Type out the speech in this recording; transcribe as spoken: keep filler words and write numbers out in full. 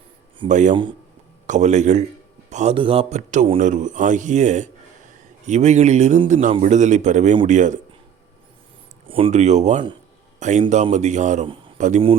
பயம், கவலைகள், பாதுகாப்பற்ற உணர்வு ஆகிய இவைகளிலிருந்து நாம் விடுதலை பெறவே முடியாது. ஒன்று யோவான் ஐந்தாம் அதிகாரம் பதிமூன்று.